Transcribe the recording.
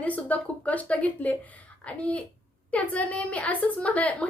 सुद्धा खूप कष्ट घेतले आणि त्याचं नेहमी असंच.